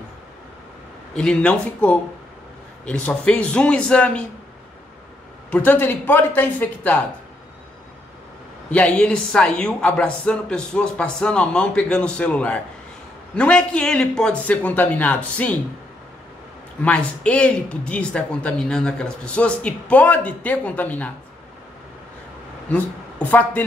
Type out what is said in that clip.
Ele não ficou. Ele só fez um exame. Portanto, ele pode estar infectado. E aí ele saiu abraçando pessoas, passando a mão, pegando o celular. Não é que ele pode ser contaminado, sim. Mas ele podia estar contaminando aquelas pessoas e pode ter contaminado. O fato dele